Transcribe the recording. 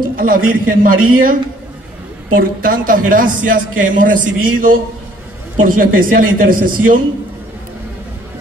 A la Virgen María por tantas gracias que hemos recibido por su especial intercesión.